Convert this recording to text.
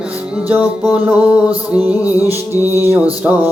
জপন সৃষ্টি ও।